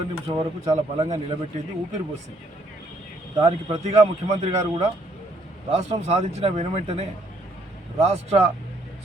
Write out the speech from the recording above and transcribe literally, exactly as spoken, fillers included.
నిమిషం వరకు చాలా బలంగా నిలబెట్టింది, ఊపిరి పోసింది. దానికి ప్రతిగా ముఖ్యమంత్రి గారు కూడా రాష్ట్రం సాధించిన వెనువెంటనే రాష్ట్ర.